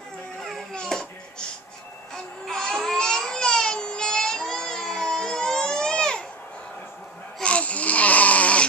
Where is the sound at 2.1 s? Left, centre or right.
Centre.